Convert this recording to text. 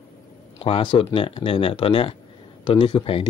ขวาสุดเนี่ยตัวเนี้ยตัวนี้คือแผงที่